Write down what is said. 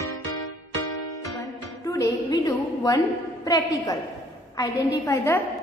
Today we do one practical. Identify the